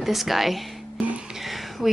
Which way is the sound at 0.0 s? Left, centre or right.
Centre.